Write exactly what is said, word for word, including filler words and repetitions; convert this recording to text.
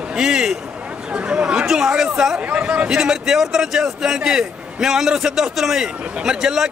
ఈ ఉద్యమం ఆగదు సార్. ఇది మరి తీవ్రతరం చేయడానికి మేమందరం సిద్ధస్తులమై మరి జిల్లా.